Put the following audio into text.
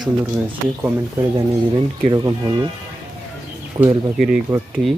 সুন্দর হয়েছে। কমেন্ট করে জানিয়ে দিবেন কীরকম হলো কোয়েল পাখির এই ঘরটি।